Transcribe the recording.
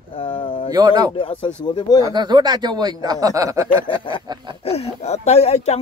យកទៅ អត់សូវស្រួលទេវើយ អត់សូវស្រួលដាក់ចូលវិញ។ ទៅអីចង់។